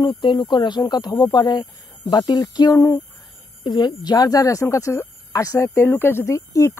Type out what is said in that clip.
তেওঁলোকৰ ration card হ'ব পাৰে বাতিল, কিয়নো যাৰ যাৰ ৰেচন কাৰ্ড আছে তেওঁলোকে যদি ই।